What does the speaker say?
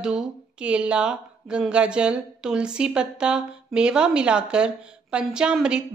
कद्दू, केला, गंगाजल, तुलसी पत्ता, मेवा मिलाकर पंचामृत।